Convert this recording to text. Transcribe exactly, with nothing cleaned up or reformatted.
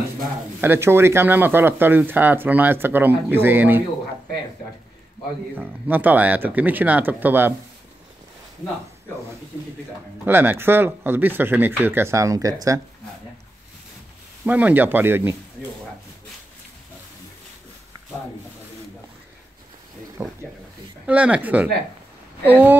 Hát a csórikám nem akarattal ült hátra, na ezt akarom Hát jó, izéni. Jó, hát persze. Hát azért. Na találjátok ki, mit csináltok tovább? Na, jó van, kicsit kicsit Le meg föl, az biztos, hogy még föl kell szállnunk egyszer. Majd mondja a Pali, hogy mi. Jó, hát. Várjunk azért. Le meg föl. Le. Ó!